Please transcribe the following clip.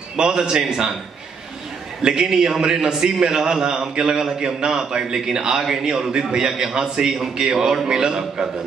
बहुत अच्छे इंसान है। लेकिन ये हमरे नसीब में रहल है, हमके लगल है कि हम ना आ पाए, लेकिन आ गए नहीं और उदित भैया के हाथ से ही हमके अवार्ड मिलल। आपका।